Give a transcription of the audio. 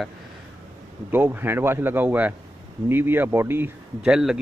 Dove hand wash लगा हुआ है, Nivea body gel लगी।